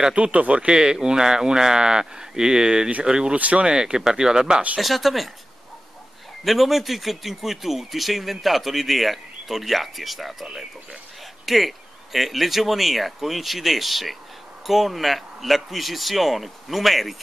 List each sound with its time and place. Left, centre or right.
0.1 s speech: right
0.7 s speech: centre
3.3 s speech: right
3.6 s speech: centre
4.7 s speech: centre
6.4 s speech: centre